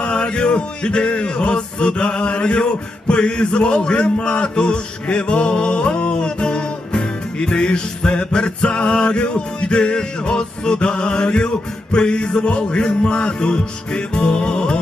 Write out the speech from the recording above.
Йди, государю, пий з Волги матушки воду. Іди ж тепер, царю, йди ж, государю, пий з Волги матушки воду.